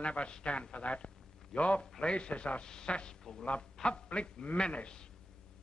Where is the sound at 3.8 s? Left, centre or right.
Left.